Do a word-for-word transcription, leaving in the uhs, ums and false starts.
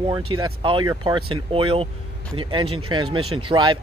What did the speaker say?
Warranty. That's all your parts and oil with your engine, transmission, drive.